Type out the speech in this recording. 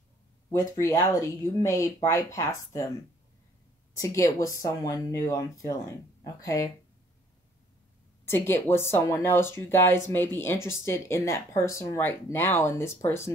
with reality. You may bypass them to get with someone new, I'm feeling, okay? To get with someone else. You guys may be interested in that person right now, and this person